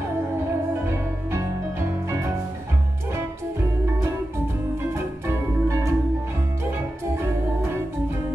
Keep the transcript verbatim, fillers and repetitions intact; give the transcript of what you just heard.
(no speech)